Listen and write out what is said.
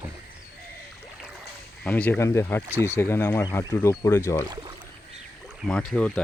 আমি যেখান দিয়ে হাঁটছি সেখানে আমার হাঁটুর ওপরে জল, মাঠেও তাই।